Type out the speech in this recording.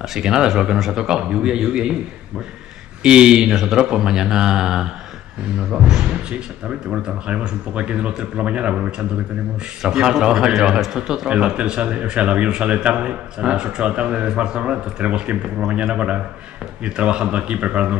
Así que nada, es lo que nos ha tocado. Lluvia, lluvia, lluvia. Bueno. Y nosotros pues mañana nos vamos. Sí, exactamente. Bueno, trabajaremos un poco aquí en el hotel por la mañana, aprovechando que tenemos tiempo, Trabajar, trabajar y trabajar. Esto es todo trabajar. El hotel sale, o sea, el avión sale tarde, sale a las 8 de la tarde desde Barcelona, entonces tenemos tiempo por la mañana para ir trabajando aquí, preparando.